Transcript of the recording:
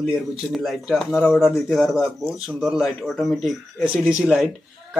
বুঝছইন নি, লাইটটা আপনারা অর্ডার দিতে পারবা, বহুত সুন্দর light, automatic AC DC light.